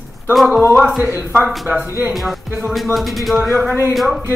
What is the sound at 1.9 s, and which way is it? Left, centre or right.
Speech, right.